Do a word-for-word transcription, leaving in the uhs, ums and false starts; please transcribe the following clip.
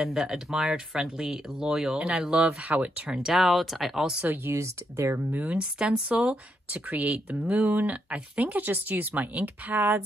And the Admired, Friendly, Loyal. And I love how it turned out. I also used their moon stencil to create the moon. I think I just used my ink pads.